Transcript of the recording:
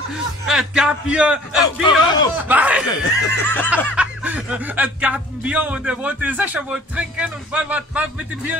Es gab hier ein Bier. Es gab ein Bier und er wollte Sascha wohl trinken und was mit dem Bier?